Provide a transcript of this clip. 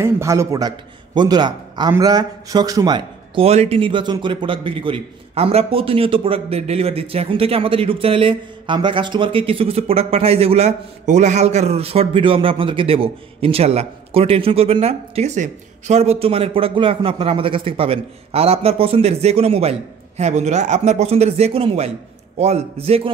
ভালো প্রোডাক্ট। বন্ধুরা, আমরা সবসময় কোয়ালিটি নির্বাচন করে প্রোডাক্ট বিক্রি করি। আমরা প্রতিনিয়ত প্রোডাক্ট ডেলিভারি দিচ্ছি। এখন থেকে আমাদের ইউটিউব চ্যানেলে আমরা কাস্টমারকে কিছু কিছু প্রোডাক্ট পাঠাই, যেগুলো ওগুলো হালকা শর্ট ভিডিও আমরা আপনাদেরকে দেবো ইনশাল্লাহ। কোনো টেনশন করবেন না, ঠিক আছে? সর্বোচ্চ মানের প্রোডাক্টগুলো এখন আপনারা আমাদের কাছ থেকে পাবেন। আর আপনার পছন্দের যে কোনো মোবাইল, হ্যাঁ বন্ধুরা, আপনার পছন্দের যে কোনো মোবাইল, অল যে কোনো।